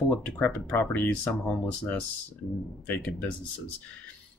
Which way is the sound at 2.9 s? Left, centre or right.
Left.